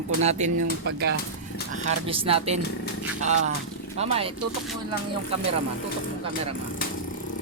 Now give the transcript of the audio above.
Po natin yung pag-harvest natin. Mama, tutok mo lang yung camera, ma. Tutok mo yung camera, ma.